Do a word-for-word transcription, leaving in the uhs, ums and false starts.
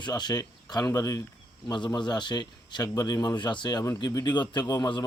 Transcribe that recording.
আসে, খানবাড়ির মাঝে মাঝে আসে, শেখবাড়ির মানুষ আসে, এমনকি বিডিগর থেকেও মাঝে।